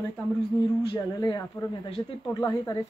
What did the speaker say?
Byly tam různý růže, lilie a podobně, takže ty podlahy tady v